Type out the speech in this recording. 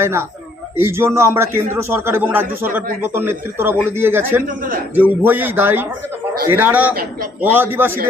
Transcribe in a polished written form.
না। এই জন্য আমরা কেন্দ্র সরকার এবং রাজ্য সরকার পূর্বতন নেতৃত্বরা বলে দিয়ে গেছেন যে উভয়ই দায়ী। এনারা অআদিবাসীদের।